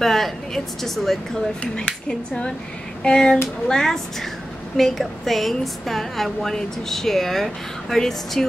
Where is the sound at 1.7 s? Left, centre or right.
Centre.